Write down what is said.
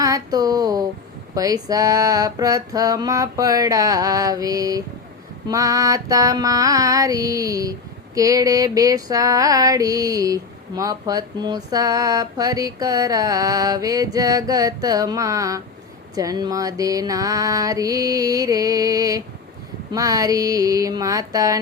તો પૈસા પ્રથમ પડાવે. માતા મારી કેડે બેસાડી મફત મુસાફરી કરાવે. જગતમાં જન્મ દેનારી રે મારી માતા.